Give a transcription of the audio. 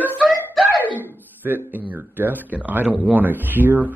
The same thing! Sit in your desk and I don't want to hear.